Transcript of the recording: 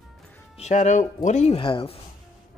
Shadow, what do you have?